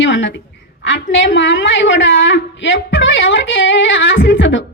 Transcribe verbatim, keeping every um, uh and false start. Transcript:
అన్నది. అట్నే మా అమ్మాయి కూడా ఎప్పుడు ఎవరికి ఆశించదు.